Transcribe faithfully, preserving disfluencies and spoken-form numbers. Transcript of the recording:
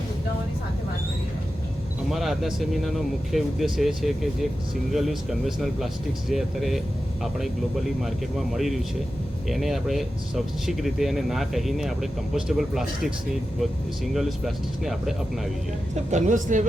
મુદ્દાઓની સાથે વાત કરી રહ્યા છે. અમારા આજના સેમિનારનો મુખ્ય ઉદ્દેશ એ છે કે જે single use conventional plastics જે અત્યારે આપણે ગ્લોબલી માર્કેટમાં મળી રહ્યું છે, એને આપણે સ્વૈચ્છિક રીતે એને ના કહીને આપણે કમ્પોસ્ટેબલ પ્લાસ્ટિક્સની, સિંગલ યુઝ પ્લાસ્ટિક્સને આપણે અપનાવી જોઈએ. સાહેબ, કન્વેન્શનલ.